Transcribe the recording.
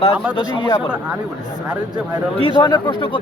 যদি ইয়া বলেন। আমি বলি স্যারের যে ভাইরাল কি ধরনের প্রশ্ন?